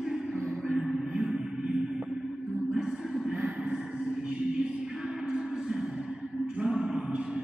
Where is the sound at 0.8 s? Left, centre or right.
Centre.